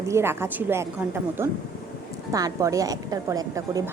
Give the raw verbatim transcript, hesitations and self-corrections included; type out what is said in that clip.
দিয়ে রাখা ছিল এক ঘন্টা মতন। তারপরে একটার পর একটা করে।